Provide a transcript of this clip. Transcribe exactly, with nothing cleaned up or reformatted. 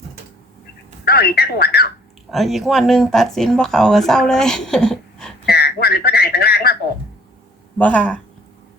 ต้องอีกจักงวดเนาะ เอาอีกงวดหนึ่งตัดสินบ่เข้าก็เศร้าเลย จ้ะงวดนี้เพิ่นให้ข้างล่างมาบอก บ่ค่ะ